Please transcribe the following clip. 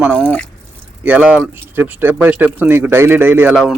మనం ఎలా step by steps నీకు డైలీ డైలీ ఎలా.